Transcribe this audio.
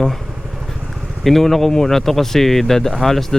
Inuna ko muna to kasi halos.